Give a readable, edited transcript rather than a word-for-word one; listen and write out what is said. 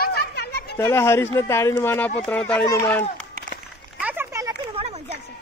ચલો, હરીશને તાળીનું માન આપો, ત્રણ તાળીનું માન.